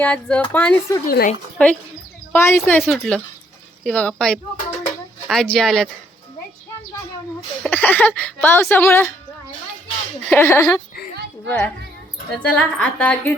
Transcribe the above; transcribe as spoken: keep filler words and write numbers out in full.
आज पाणी सुटलं नाही होय, पाणीच नाही सुटलं. ते बघा पाईप, आजी आल्यात पावसामुळं. बर, तर चला आता.